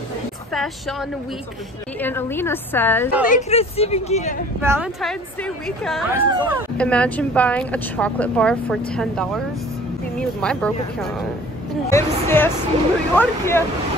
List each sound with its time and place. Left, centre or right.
0.5 s a woman's voice: centre
2.0 s a woman's voice: centre
3.3 s speech: left
4.6 s a woman's voice: centre
10.4 s a woman's voice: centre
11.9 s a sound: centre
13.1 s a woman's voice: centre